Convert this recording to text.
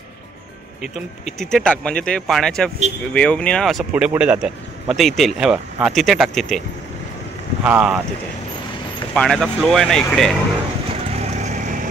इथून तिथे टाक, म्हणजे ते पाण्याच्या वेवनी ना असं पुढे पुढे जातं, मग ते इथे येईल. हे बघ, हां, तिथे टाक, तिथे, हां, तिथे पाण्याचा फ्लो आहे ना, इकडे आहे.